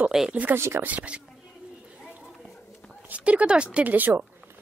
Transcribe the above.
と、難しいかもしれません。知ってる方は知ってるでしょう。